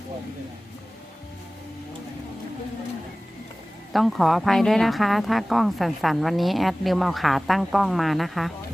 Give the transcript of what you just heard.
ต้องขออภัยด้วยนะคะ ถ้ากล้องสั่นๆวันนี้แอดลืมเอาขาตั้งกล้องมานะคะ